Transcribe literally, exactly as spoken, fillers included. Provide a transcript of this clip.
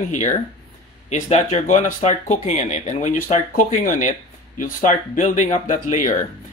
Here is that you're gonna start cooking in it, and when you start cooking on it, you'll start building up that layer.